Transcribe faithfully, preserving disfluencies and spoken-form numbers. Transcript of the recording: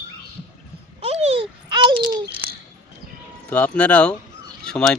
তো আপনারাও সময়।